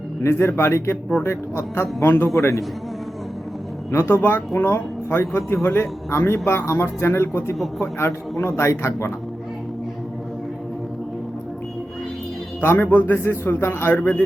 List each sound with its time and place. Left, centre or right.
0.2 s a man's voice: left
2.4 s a man's voice: left
3.9 s a man's voice: left
4.5 s a man's voice: left
12.6 s speech: left
13.1 s a man's voice: left